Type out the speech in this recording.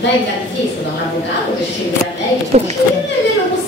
Venga difeso da un avvocato che sceglierà lei, che può scegliere lei, lo